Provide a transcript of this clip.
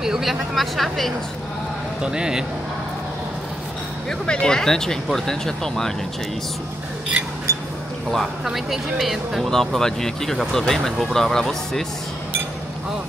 O Guilherme vai tomar chá verde. Não tô nem aí. Viu como ele é? Importante é tomar, gente, é isso. Olha lá. Também tem de menta. Vou dar uma provadinha aqui, que eu já provei, mas vou provar pra vocês. Ó.